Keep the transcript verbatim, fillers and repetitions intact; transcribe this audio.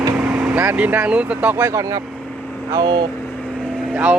นะดินทางนู้นสต็อกไว้ก่อนครับ เอา เอา